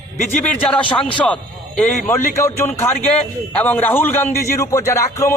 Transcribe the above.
বিজেপির যারা সাংসদ, এই মল্লিকার্জুন খার্গে এবং রাহুল গান্ধীজির উপর যারা আক্রমণ।